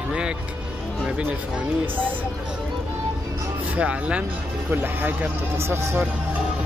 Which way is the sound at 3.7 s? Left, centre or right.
Centre.